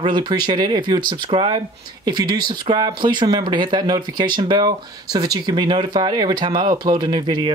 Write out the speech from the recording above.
I really appreciate it if you would subscribe. If you do subscribe, please remember to hit that notification bell so that you can be notified every time I upload a new video.